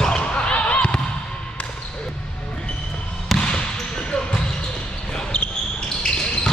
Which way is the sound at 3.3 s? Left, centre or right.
Centre.